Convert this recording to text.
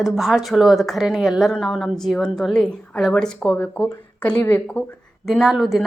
ಅದು ಭಾಳ ಚಲೋ ಅದು ಖರೇನೆ. ಎಲ್ಲರೂ ನಾವು ನಮ್ಮ ಜೀವನದಲ್ಲಿ ಅಳವಡಿಸ್ಕೋಬೇಕು, ಕಲಿಬೇಕು ದಿನಾಲು ದಿನ.